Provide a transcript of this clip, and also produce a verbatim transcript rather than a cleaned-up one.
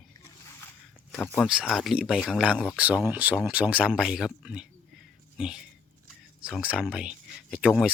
ทำความสะอาดลิใบข้างล่างออกสองสองสองสามใบครับนี่ นี่ สองสามใบจะจงไว้